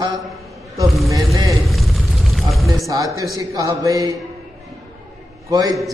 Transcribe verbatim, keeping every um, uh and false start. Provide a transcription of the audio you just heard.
तो मैंने अपने साथियों से कहा, भाई कोई।